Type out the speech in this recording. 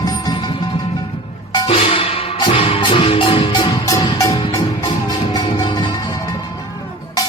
(no speech)